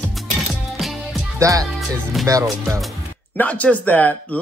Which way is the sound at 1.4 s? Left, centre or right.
Right.